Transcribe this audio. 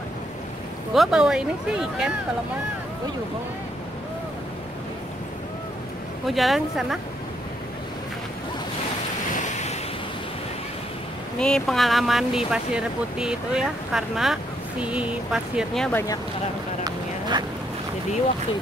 Gue bawa ini sih ikan kalau mau. Gue juga bawa. Mau jalan ke sana? Ini pengalaman di Pasir Putih itu ya, karena si pasirnya banyak karang-karangnya. Jadi waktu